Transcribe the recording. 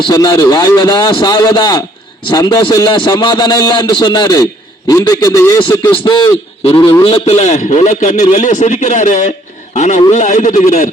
சொன்னாரு, வாழ்வதா சாவதா, சந்தோஷம் இல்ல, சமாதானம் இல்ல என்று சொன்னாரு. இன்றைக்கு இந்த இயேசு கிறிஸ்து இவருடைய உள்ளத்துல எவ்வளவு கண்ணீர், வெளியே சிரிக்கிறாரு, ஆனா உள்ள அழுதுட்டு இருக்கிறார்.